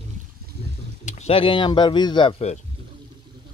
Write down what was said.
Szegény ember vízzel főz.